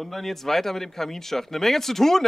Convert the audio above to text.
Und dann jetzt weiter mit dem Kaminschacht. Eine Menge zu tun,